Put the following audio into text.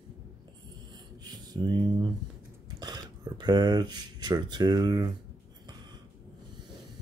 Our patch, Chuck Taylor.